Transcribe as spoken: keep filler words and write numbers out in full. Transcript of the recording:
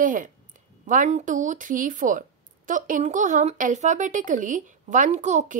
हैं, one two three four. तो इनको हम अल्फ़ाबेटिकली वन को के।